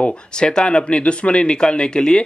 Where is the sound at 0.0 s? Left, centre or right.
Left.